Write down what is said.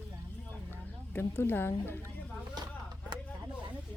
Ganito lang.